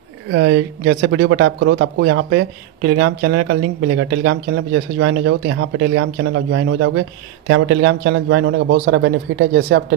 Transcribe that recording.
जैसे वीडियो पर टैप करो तो आपको यहाँ पे टेलीग्राम चैनल का लिंक मिलेगा। टेलीग्राम चैनल पर जैसे ज्वाइन हो जाओ तो यहाँ पे टेलीग्राम चैनल आप ज्वाइन हो जाओगे। तो यहाँ पे Telegram channel join होने का बहुत सारा बेनिफिट है। जैसे आप